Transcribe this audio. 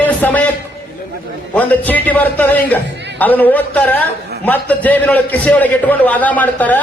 ಸಮಯ ಒಂದು ಚೀಟಿ ಬರ್ತದ ಹಿಂಗ, ಅದನ್ನು ಓದ್ತಾರ, ಮತ್ತ ಜೇಬಿನೊಳಗೆ ಕಿಸೆಯೊಳಗೆ ಇಟ್ಕೊಂಡು ವಾದ ಮಾಡ್ತಾರ.